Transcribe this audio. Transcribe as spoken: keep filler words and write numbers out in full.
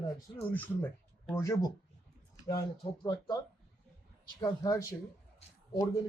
Enerjisine dönüştürmek. Proje bu. Yani topraktan çıkan her şeyi organik.